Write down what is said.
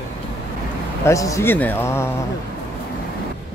날씨 지기네. 아.